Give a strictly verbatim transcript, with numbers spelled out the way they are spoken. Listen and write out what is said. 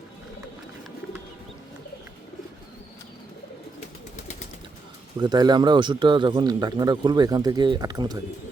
ওকে, তাইলে আমরা ওষুধটা যখন ঢাকনাটা খুলবো এখান থেকে আটকানো থাকে।